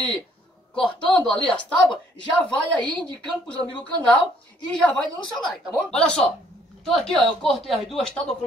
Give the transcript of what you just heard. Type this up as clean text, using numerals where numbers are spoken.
Cortando ali as tábuas, já vai aí indicando pros amigos do canal e já vai dando seu like, tá bom? Olha só. Então aqui, ó, eu cortei as duas tábuas.